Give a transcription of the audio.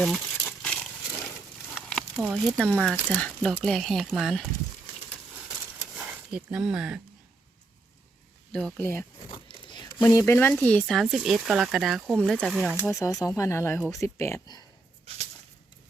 ม พอเฮ็ดน้ำหมากจ้ะดอกแรกแหกหมาน เฮ็ดน้ำหมาก ดอกแรก มื้อนี้เป็นวันที่31กรกฎาคมเด้อจ้ะพี่น้องพศ2568